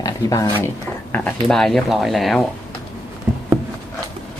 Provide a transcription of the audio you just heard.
อธิบาย อ่ะอธิบายเรียบร้อยแล้ว